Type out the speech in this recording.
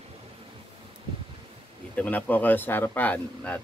Dito muna po ako sa harapan at